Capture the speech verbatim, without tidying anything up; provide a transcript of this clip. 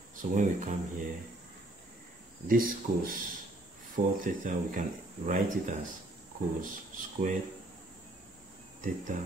So when we come here, this cos four theta, we can write it as cos squared theta.